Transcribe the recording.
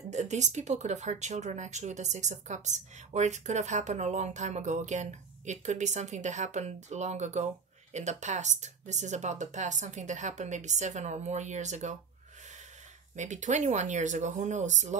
These people could have hurt children actually with the Six of Cups, or it could have happened a long time ago again. It could be something that happened long ago in the past. This is about the past, something that happened maybe 7 or more years ago. Maybe 21 years ago, who knows?